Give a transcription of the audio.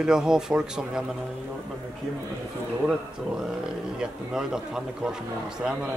Vill jag ha folk som, jag menar, jag jobbade med Kim under fjolåret och är jättenöjd att han är kvar som målvaktstränare.